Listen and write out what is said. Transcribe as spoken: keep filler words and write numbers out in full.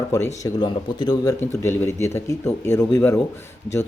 করে সেগুলো আমরা প্রতি রবিবার কিন্তু ডেলিভারি দিয়ে থাকি। তো এ রবিবারও যেহেতু।